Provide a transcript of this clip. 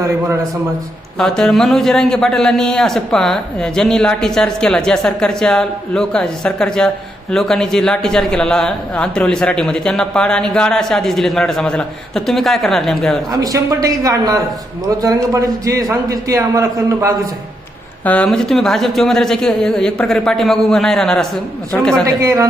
आहे मराठा समाज. तर मनोज जरांगे पाटीलांनी असं ज्यांनी लाठीचार्ज केला, ज्या सरकारच्या लोकांनी जे लाठीचार्ज केला आंतरवली सराटीमध्ये, त्यांना पाडा आणि गाडा असे आदेश दिलेत मराठा समाजाला, तर तुम्ही काय करणार नेमक्या यावर? आम्ही 100% काढणारच. मनोज जरांगे पाटील जे सांगतील ते आम्हाला करणं भागच आहे. म्हणजे तुम्ही भाजपच्या उमेदवाराच्या एक प्रकारे पाठीमागे उभं नाही राहणार असं थोडक्यात सांगताय. 100%.